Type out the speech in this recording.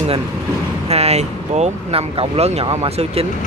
Nghìn 2, 4, 5 cộng lớn nhỏ mã số 9.